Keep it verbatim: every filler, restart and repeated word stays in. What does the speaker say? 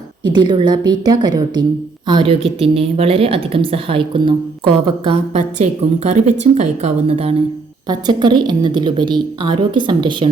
ഇതിലുള്ള beta carotene ആരോഗ്യത്തിന് വളരെ അധികം സഹായിക്കുന്നു. കോവക്ക പച്ചയ്ക്കും കറിവെച്ചും കഴിക്കാവുന്നതാണ്. പച്ചക്കറി എന്നതിലുപരി ആരോഗ്യ സംരക്ഷണം.